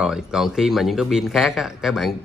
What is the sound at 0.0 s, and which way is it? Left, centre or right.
Speech, centre.